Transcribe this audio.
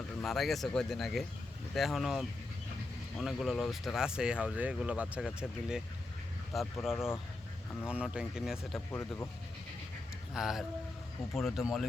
মারা গেছে কয়েকদিন আগে, তো এখনও অনেকগুলো লবস্টার আছে এই হাউজে। এগুলো বাচ্চা কাচ্চা দিলে তারপর আরও আমি অন্য ট্যাঙ্কি নিয়ে সেট আপ করে দেবো। আর উপরে তো মলি।